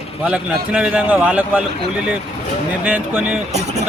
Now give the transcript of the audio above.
వాళ్ళకు నచ్చిన విధంగా వాళ్ళకు వాళ్ళు కూలీలు నిర్ణయించుకొని తీసుకుంటారు.